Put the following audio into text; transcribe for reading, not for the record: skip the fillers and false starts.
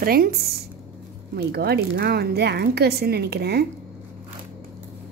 Friends, my God, இதெல்லாம் வந்து ஆங்கர்ஸ்ன்னு நினைக்கிறேன்.